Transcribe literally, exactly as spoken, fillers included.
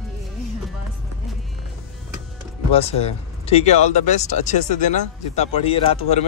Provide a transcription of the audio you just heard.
ये बस है। बस है, ठीक है। All the best, अच्छे से देना जितना पढ़िए रात भर में।